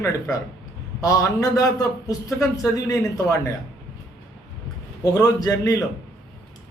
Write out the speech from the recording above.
నడిపారు. ఆ అన్నదాత పుస్తకం చదివి నేను ఇంత వాడినా. ఒకరోజు జర్నీలో.